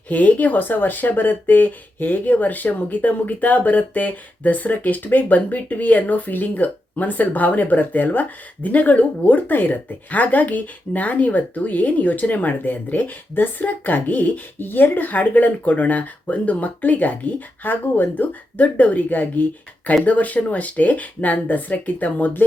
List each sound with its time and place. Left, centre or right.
0.1 s speech: left